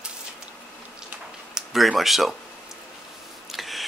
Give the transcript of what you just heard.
Very much so.